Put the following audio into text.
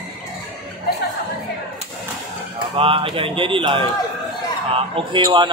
Yeah, but I can get it like okay one.